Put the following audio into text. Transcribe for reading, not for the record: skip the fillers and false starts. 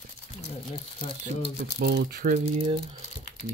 All right, next pack of Super Bowl trivia.